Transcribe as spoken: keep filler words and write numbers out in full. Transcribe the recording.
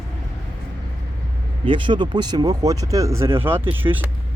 Якщо, допустимо, ви хочете заряджати щось.